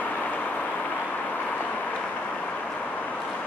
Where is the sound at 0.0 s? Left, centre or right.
Left.